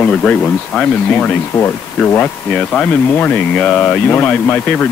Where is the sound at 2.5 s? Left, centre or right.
Centre.